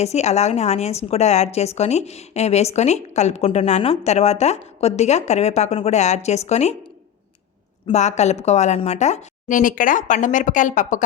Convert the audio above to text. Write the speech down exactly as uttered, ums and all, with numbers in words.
అలాగనే ఆనియన్స్ని కూడా యాడ్ చేసుకొని వేసుకొని కలుపుకుంటున్నాను. తర్వాత కొద్దిగా కరివేపాకును కూడా యాడ్ చేసుకొని బాగా కలుపుకోవాలన్నమాట. నేను ఇక్కడ పండు మిరపకాయల పప్పు.